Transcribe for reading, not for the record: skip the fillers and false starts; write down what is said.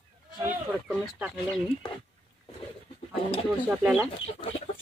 आणि थोडं कमीच टाकलेलं आहे मी. आणि थोडीशी आपल्याला.